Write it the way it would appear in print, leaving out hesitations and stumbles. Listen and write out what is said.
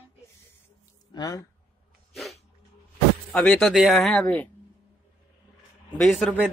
हाँ? अभी तो दिया है, अभी 20 रुपए।